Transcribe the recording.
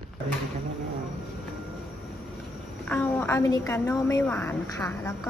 เอาอเมริกาโน่ไม่หวานค่ะ แล้วก็